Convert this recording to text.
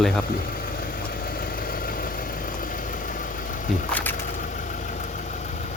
เลยครับนี่ นี่